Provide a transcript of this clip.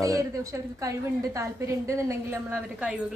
ചെയ്യരുത്. പക്ഷെ അവർക്ക് കഴിവുണ്ട്, താല്പര്യം ഉണ്ട് എന്നുണ്ടെങ്കിൽ നമ്മൾ അവരുടെ കഴിവുകൾ.